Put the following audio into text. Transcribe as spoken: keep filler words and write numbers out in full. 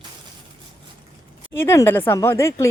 ഇതുണ്ടല്ലോ സംഭവം, ഇത്.